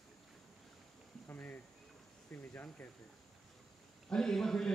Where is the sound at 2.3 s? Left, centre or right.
Left.